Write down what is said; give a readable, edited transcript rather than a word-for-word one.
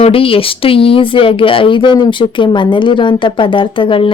ನೋಡಿ, ಎಷ್ಟು ಈಸಿಯಾಗಿ 5 ನಿಮಿಷಕ್ಕೆ ಮನೇಲಿರುವಂಥ ಪದಾರ್ಥಗಳನ್ನ.